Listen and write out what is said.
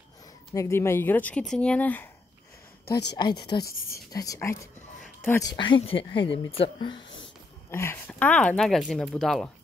Negde ima igračkice njene. Dođi, ajde, dođi, Cici, dođi, ajde. Dođi, ajde, ajde, Mico. A, nagazi me, budalo.